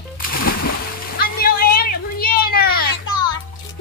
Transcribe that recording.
อันเดียวเองอย่าเพิ่งเย่นะ ต่อ